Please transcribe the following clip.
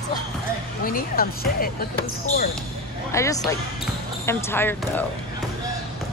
We need them. Shit. Look at the score. I just, like, am tired though.